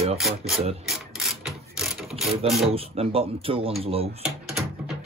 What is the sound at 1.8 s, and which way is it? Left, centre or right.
Ratchet, centre.